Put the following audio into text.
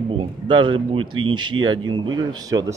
Даже будет 3 ничьи, 1 выигрыш. Все, до